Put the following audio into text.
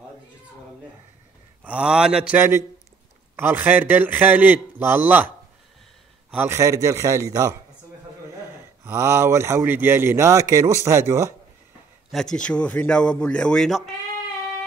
أنا الثاني ها الخير ديال خالد، الله الله، ها الخير ديال خالد. ها هو الحولي ديالي هنا كاين وسط هادو. ها لا تشوفوا فينا هو مول العوينة.